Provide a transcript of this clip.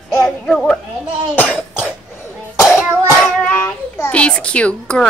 These cute girls.